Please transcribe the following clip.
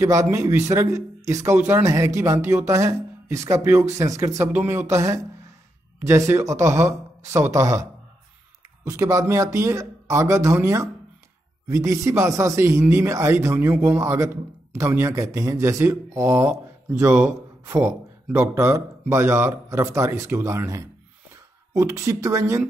के बाद में विसर्ग, इसका उच्चारण है की भांति होता है। इसका प्रयोग संस्कृत शब्दों में होता है, जैसे अतः, स्वतः। उसके बाद में आती है आगत ध्वनियाँ। विदेशी भाषा से हिंदी में आई ध्वनियों को हम आगत ध्वनियाँ कहते हैं, जैसे अ, ज, फ, डॉक्टर, बाजार, रफ्तार इसके उदाहरण हैं। उत्क्षिप्त व्यंजन।